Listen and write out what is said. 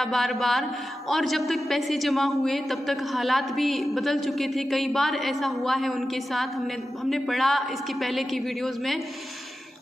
बार बार, और जब तक पैसे जमा हुए तब तक हालात भी बदल चुके थे। कई बार ऐसा हुआ है उनके साथ, हमने पढ़ा इसकी पहले की वीडियोस में।